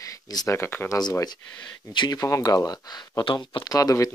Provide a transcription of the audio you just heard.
Не знаю, как ее назвать. Ничего не помогало. Потом подкладывает.